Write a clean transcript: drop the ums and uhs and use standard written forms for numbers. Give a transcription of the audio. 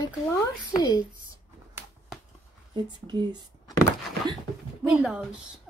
Glasses. It's Gist. Windows.